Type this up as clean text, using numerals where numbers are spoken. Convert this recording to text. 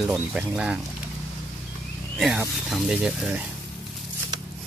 หล่นไปข้างล่าง เนี่ยครับทำได้เยอะเลย